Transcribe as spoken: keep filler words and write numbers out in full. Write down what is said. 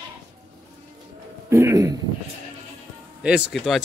Yes, gitu aja.